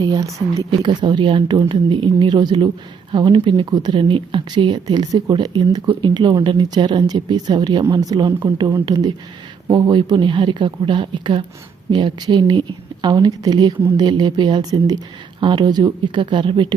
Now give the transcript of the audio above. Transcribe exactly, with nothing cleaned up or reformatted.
చేయాల్సింది. ఇక శౌర్య అంటూ ఉంటుంది, ఇన్ని రోజులు అవని పిన్ని కూతురని అక్షయ తెలిసి కూడా ఎందుకు ఇంట్లో ఉండనిచ్చారు అని చెప్పి శౌర్య మనసులో అనుకుంటూ ఉంటుంది. ఓవైపు నిహారిక కూడా ఇక ఈ అక్షయ్ని అవనికి తెలియకముందే లేపేయాల్సింది. ఆ రోజు ఇక కర్రబెట్టి.